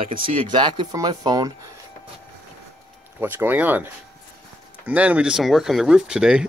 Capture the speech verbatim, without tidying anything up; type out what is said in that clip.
I can see exactly from my phone what's going on. And then we did some work on the roof today.